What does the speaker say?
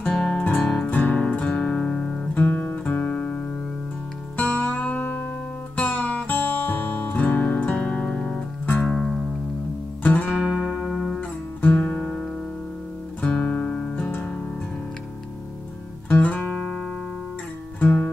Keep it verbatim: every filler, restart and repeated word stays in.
(no speech)